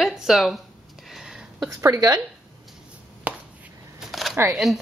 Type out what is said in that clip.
So looks pretty good. All right, and